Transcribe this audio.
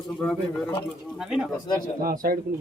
రాని వేరే.